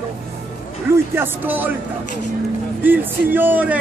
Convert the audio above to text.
Lui ti ascolta. Il Signore.